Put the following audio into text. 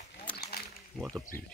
What a beauty.